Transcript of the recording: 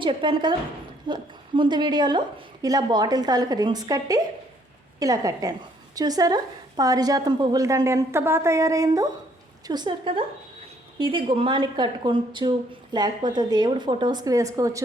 చెప్పాను కదా ముందు వీడియోలో, ఇలా బాటిల్ తాలూకు రింగ్స్ కట్టి ఇలా కట్టాను. చూసారా పారిజాతం పువ్వుల దండ ఎంత బాగా తయారైందో చూసారు కదా. ఇది గుమ్మానికి కట్టుకోవచ్చు, లేకపోతే దేవుడి ఫొటోస్కి వేసుకోవచ్చు.